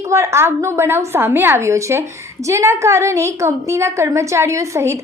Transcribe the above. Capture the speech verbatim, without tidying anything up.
એકવાર આગનો બનાવ સામે આવ્યો છે, જેના કારણે કંપનીના કર્મચારીઓ સહિત.